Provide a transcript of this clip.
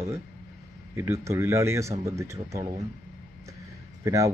ഒരു തൊഴിലാളിയെ സംബന്ധിച്ചിടത്തോളവും പിന്നെ ആ.